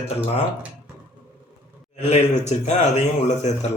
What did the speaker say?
சேர்த்துடலாம். வெள்ளை எள் வச்சுருக்கேன், அதையும் உள்ளே சேர்த்துடலாம்.